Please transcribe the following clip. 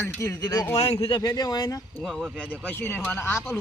લીધી લીધી લઈ લીધી. ઓયન ખુદા ફેદે ઓયન. ઉવે, ઉવે, ફેદે. કશું નહીં, આ તો.